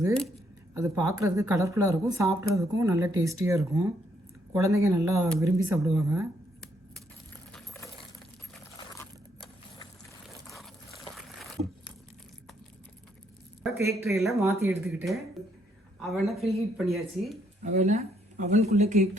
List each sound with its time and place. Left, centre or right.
0.7 s a woman's voice: centre
7.5 s a sound: centre
13.7 s a woman's voice: centre
17.7 s speech: right